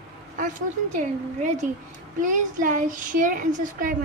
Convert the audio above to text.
Our frozen channel ready. Please like, share and subscribe.